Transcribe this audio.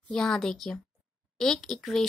यहाँ देखिए, एक इक्वेशन।